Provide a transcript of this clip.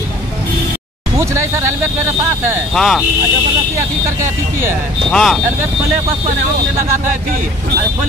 कुछ नहीं sir, helmet मेरे पास है। हाँ। जबरदस्ती अथी करके अथी किए हैं। हाँ। हेलमेट खोले बस पर आँख में लगा था अथी, खोले।